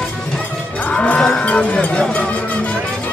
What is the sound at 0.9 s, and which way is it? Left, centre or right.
Music, left.